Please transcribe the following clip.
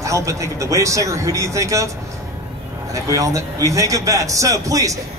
Help but think of the Wavesinger. Who do you think of? I think we think of Beth. So please,